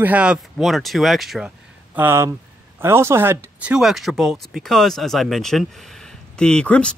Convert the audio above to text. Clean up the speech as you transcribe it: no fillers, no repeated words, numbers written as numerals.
Have one or two extra. I also had two extra bolts because, as I mentioned, the Grimsp